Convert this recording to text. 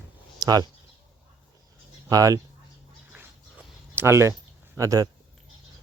હાલ હાલ હાલે આધાર.